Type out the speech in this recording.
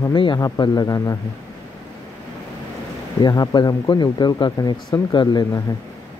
हमें यहाँ पर लगाना है। यहाँ पर हमको न्यूट्रल का कनेक्शन कर लेना है।